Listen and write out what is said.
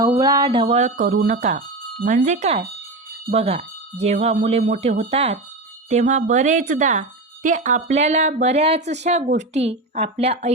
ढवळाढवळ करू नका म्हणजे काय? बघा, जेव्हा मुले मोठे होतात तेव्हा बरेचदा ते आपल्याला बऱ्याचशा गोष्टी आपल्या.